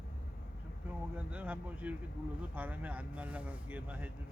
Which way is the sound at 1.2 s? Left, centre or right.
Centre.